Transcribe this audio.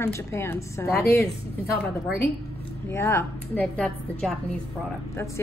From Japan, so. That is, you can tell by the writing. Yeah. That's the Japanese product. That's the